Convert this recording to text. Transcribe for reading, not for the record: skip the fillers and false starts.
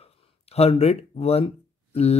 100, 1.